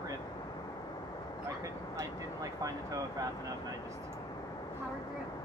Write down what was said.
Rip. I didn't like find the tow fast enough, and I just powered through.